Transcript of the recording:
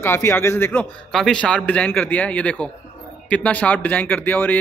काफ़ी आगे से देख लो, काफ़ी शार्प डिज़ाइन कर दिया है। ये देखो कितना शार्प डिज़ाइन कर दिया। और ये।